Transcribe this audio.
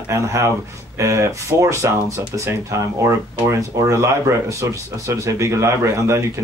And have four sounds at the same time, or a library, so to say, a bigger library, and then you can.